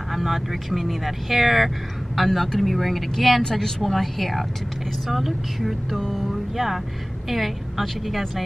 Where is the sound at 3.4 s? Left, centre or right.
Centre.